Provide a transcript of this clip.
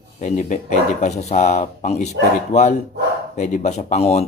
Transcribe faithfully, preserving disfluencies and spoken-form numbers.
Pwede, pwede ba siya sa pang-spiritual? Pwede ba siya pang